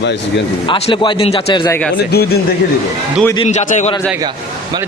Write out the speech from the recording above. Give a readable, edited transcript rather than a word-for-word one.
22 guarantee. আসলে কয়দিন যাচাইয়ের জায়গা আছে? উনি 2 দিন দেখে দিবে। 2 দিন যাচাই করার জায়গা, মানে।